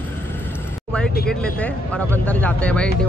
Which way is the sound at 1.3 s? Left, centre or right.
Centre.